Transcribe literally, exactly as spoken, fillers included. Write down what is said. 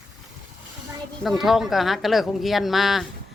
น้องทองก็ฮักก็เลิกโรงเรียนมา